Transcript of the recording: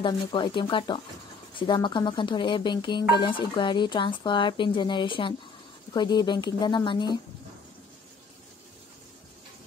ꯗꯝꯅꯤꯀꯣ ATM ꯀꯥꯔꯠꯇꯣ। ꯁꯤꯗ ꯃꯈꯜ ꯃꯈꯜ ꯊꯣꯔꯛꯑꯦ: banking, balance inquiry, transfer, PIN generation. ꯑꯩꯈꯣꯏꯗꯤ ꯕꯦꯡꯀꯤꯡꯗ ꯅꯝꯃꯅꯤ।